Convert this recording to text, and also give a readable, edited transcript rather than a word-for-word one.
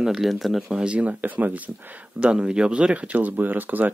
Для интернет-магазина F-Magazine. В данном видеообзоре хотелось бы рассказать